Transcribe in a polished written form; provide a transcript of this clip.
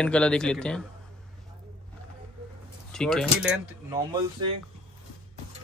Colour देख लेते हैं। ठीक है। की लेंथ नॉर्मल से।